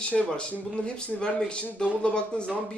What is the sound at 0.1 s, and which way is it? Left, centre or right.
Speech, left.